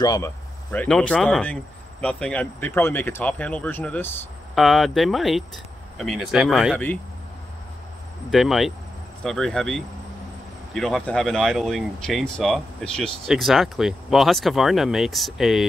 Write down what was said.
Drama, right? No drama. Starting, nothing. They probably make a top handle version of this. They might. I mean, it's not very heavy. They might. It's not very heavy. You don't have to have an idling chainsaw. It's just... Exactly. Well, Husqvarna makes a